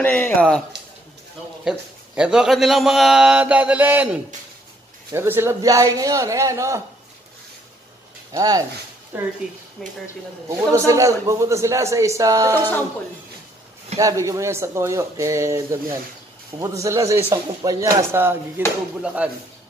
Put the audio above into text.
Morning. Ah. Ito ang kanilang mga dadalhin. Meron sila biyahe ngayon. Ayan, oh. Ayan. 30. May 30 na doon. Pupunta sila sa isang... Itong sample. Kaya, bigyan mo yan sa Toyo kay Damian. Pupunta sila sa isang kumpanya sa Guiguinto, Bulacan.